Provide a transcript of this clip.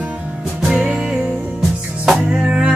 This is where.